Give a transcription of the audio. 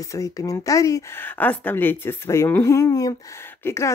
Свои комментарии, оставляйте свое мнение. Прекрасно.